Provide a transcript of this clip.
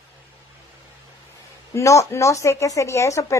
No sé qué sería eso, pero